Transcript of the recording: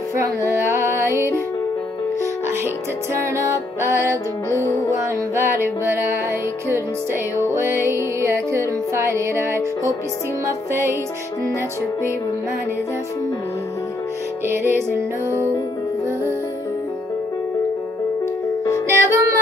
From the light. I hate to turn up out of the blue uninvited, but I couldn't stay away, I couldn't fight it. I hope you see my face and that you'll be reminded that for me it isn't over. Never.